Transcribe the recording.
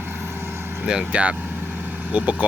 เนื่องจาก อุปก